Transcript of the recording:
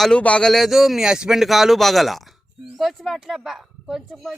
కాలు బాగలేదు, మీ హస్బెండ్ కాలు బాగాల. కొంచెం అట్లా కొంచెం.